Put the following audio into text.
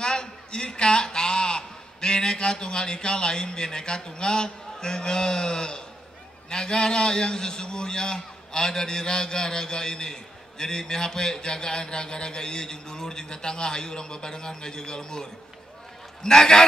Ika tah Bhinneka Tunggal Ika lain Bhinneka Tunggal Tengah. Negara yang sesungguhnya ada di raga-raga ini. Jadi MHP jagaan raga-raga ieu jeung dulur jeung tetangga, hayu urang babarengan ngajaga lembur. Negara.